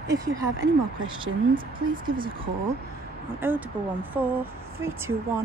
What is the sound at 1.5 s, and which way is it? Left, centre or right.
Speech, right.